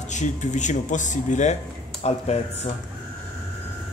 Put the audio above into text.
Il più vicino possibile al pezzo.